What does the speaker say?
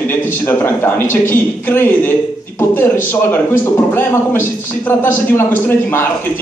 Identici da 30 anni. C'è chi crede di poter risolvere questo problema come se si trattasse di una questione di marketing.